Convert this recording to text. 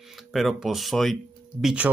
Pero pues soy bicho.